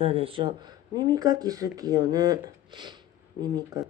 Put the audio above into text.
でしょ。耳かき好きよね。耳かき。